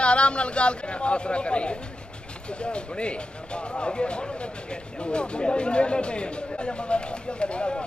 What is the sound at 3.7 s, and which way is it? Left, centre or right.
Speech, left.